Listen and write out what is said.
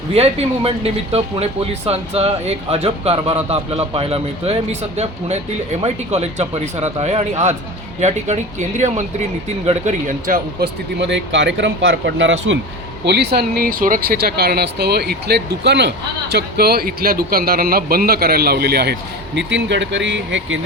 VIP movement निमित्त पुणे पोलिसांचा एक अजब कारभार आता आपल्याला पाहायला मिळतोय. मी सध्या पुण्यातील MIT कॉलेजच्या परिसरात आहे आणि आज या ठिकाणी केंद्रीय मंत्री नितीन गडकरी यांच्या उपस्थितीमध्ये एक कार्यक्रम पार पडणार असून पोलिसांनी सुरक्षेच्या कारणास्तव इथले दुकानं चक्क इथल्या दुकानदारांना बंद करायला लावलेली आहेत. नितीन गडकरी हे केंद्रीय